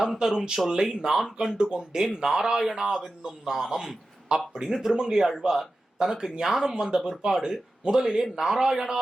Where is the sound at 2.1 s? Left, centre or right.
Centre.